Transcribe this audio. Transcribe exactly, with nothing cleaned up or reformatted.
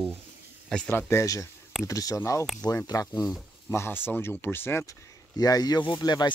A estratégia nutricional, vou entrar com uma ração de um por cento e aí eu vou levar.